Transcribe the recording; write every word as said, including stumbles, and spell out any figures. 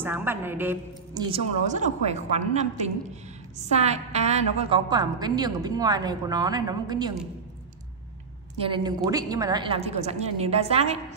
Dáng bản này đẹp, nhìn trông nó rất là khỏe khoắn, nam tính. Size à, nó còn có cả một cái niềng ở bên ngoài này của nó này, nó một cái niềng niềng này niềng cố định nhưng mà nó lại làm theo kiểu dạng như là niềng đa giác ấy.